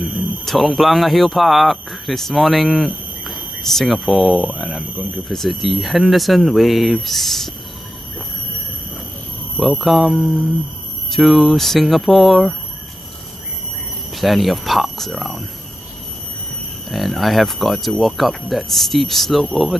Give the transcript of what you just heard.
Telok Blangah Hill Park this morning, Singapore, and I'm going to visit the Henderson Waves. Welcome to Singapore. Plenty of parks around. And I have got to walk up that steep slope over